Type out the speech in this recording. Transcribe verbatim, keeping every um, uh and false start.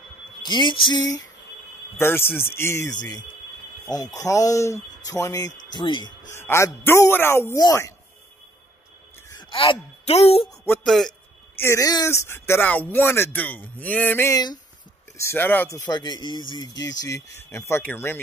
Geechee versus Easy on Chrome twenty-three. I do what I want. I do what the it is that I want to do. You know what I mean? Shout out to fucking Easy, Geechee, and fucking Remy.